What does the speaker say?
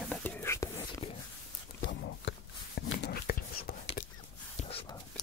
Я надеюсь, что я тебе помог немножко расслабиться, расслабиться.